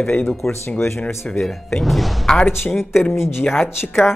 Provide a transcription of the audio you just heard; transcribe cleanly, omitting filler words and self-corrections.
Aí do curso de inglês Junior Silveira. Thank you. Arte intermediática.